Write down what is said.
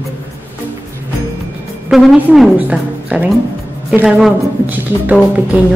Pues a mí sí me gusta, ¿saben? Es algo chiquito, pequeño.